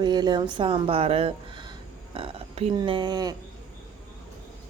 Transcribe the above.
അവിയലും സാമ്പാർ, പിന്നെ.